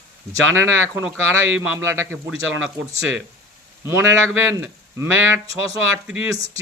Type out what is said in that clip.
জানে না এখনও কারা এই মামলাটাকে পরিচালনা করছে। মনে রাখবেন, ম্যাট 638।